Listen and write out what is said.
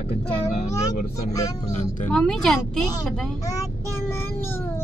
Kencana dia barusan lihat pengantin. Mami cantik katanya. Ada mami.